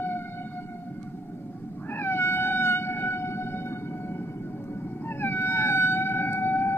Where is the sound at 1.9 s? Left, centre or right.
Left.